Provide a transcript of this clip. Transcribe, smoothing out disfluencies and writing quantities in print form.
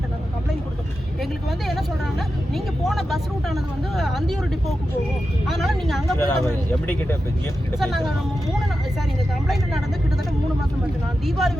நாங்கள் கம்ப்ளைண்ட் கொடுத்தோம். எங்களுக்கு வந்து என்ன சொல்றாங்கன்னா, நீங்க போன பஸ் ரூட் ஆனது வந்து அந்தியூர் டிப்போவுக்கு போகும், அதனால நீங்க அங்க போய் எப்படி கிட்ட ஜிஎம் கிட்ட? சார், நாங்கள் 3 சார், இந்த கம்ப்ளைண்ட் நடந்து கிட்டத்தட்ட 3 மாசம் ஆச்சு. நான் தீபாவளி.